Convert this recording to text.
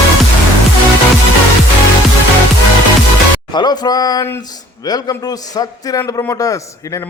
Hello friends, welcome to Sakthi land promoters. இன்னைக்கு.